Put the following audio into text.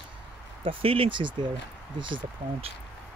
The feelings is there. This is the point.